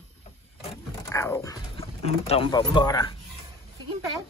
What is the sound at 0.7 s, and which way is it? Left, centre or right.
Speech, centre.